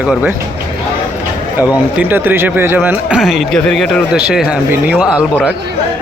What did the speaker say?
করবে। এবং 3টা 30-এ পেয়ে যাবেন ঈদগাহ ফেরিঘাটের উদ্দেশ্যে এমভি নিউ আলবোরাক।